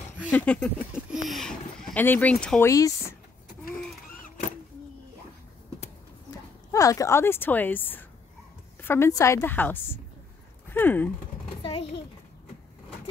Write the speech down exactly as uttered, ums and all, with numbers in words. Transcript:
And they bring toys? Wow, look at all these toys from inside the house. Hmm. Sorry.